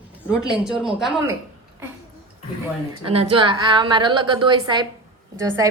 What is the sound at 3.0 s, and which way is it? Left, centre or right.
A woman's voice, centre.